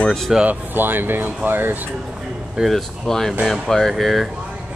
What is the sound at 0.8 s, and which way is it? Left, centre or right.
Speech, right.